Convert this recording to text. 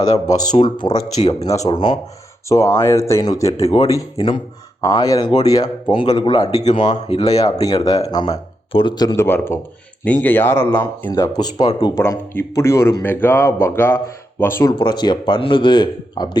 வசூல் புரட்சி அப்படின்னு தான் சொல்லணும். ஸோ 1508 கோடி, இன்னும் 1000 கோடியை பொங்கலுக்குள்ளே அடிக்குமா இல்லையா அப்படிங்கிறத நம்ம பொறுத்திருந்து பார்ப்போம். நீங்கள் யாரெல்லாம் இந்த புஷ்பா 2 படம் இப்படி ஒரு மெகா வகா வசூல் புரட்சியை பண்ணுது அப்படி.